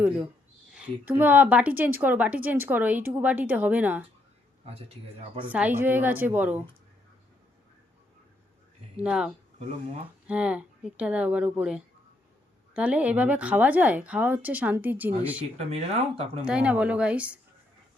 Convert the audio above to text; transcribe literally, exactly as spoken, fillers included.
হলো? কেক। তুমি আ- বাটি চেঞ্জ করো, বাটি চেঞ্জ করো, এইটুকু বাটিতে হবে না। আচ্ছা ঠিক আছে, আবার একটু বাটি সাইজ হয়ে গেছে বড়। এই, নাও। হলো মোয়া। হ্যাঁ, কেকটা দাও আবার উপরে। তাহলে এভাবে খাওয়া যায়? খাওয়া হচ্ছে শান্তির জিনিস। আগে কেকটা মেরে নাও, তারপরে মোয়া তাই না বলো গাইস?